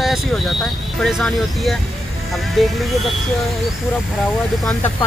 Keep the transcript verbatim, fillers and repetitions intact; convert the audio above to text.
ऐसे ही हो जाता है, परेशानी होती है। अब देख लीजिए बच्चे, ये पूरा भरा हुआ है, दुकान तक।